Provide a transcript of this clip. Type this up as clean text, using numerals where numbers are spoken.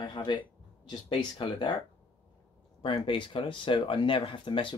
I have it just base color there, brown base color, so I never have to mess with